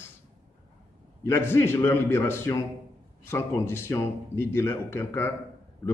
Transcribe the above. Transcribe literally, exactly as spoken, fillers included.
Il exige leur libération sans condition ni délai, auquel cas.